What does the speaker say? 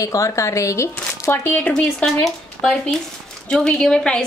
एक और कार रहेगी, 48 रुपीज़ का है पर पीस। जो वीडियो में प्राइस।